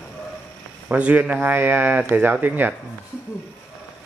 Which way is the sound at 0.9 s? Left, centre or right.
Right.